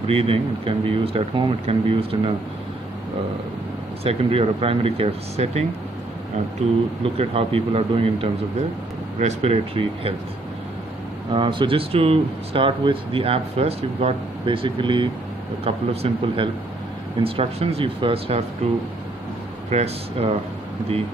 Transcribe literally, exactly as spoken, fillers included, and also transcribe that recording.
Breathing. It can be used at home, it can be used in a uh, secondary or a primary care setting uh, to look at how people are doing in terms of their respiratory health. Uh, so just to start with the app first, you've got basically a couple of simple help instructions. You first have to press uh, the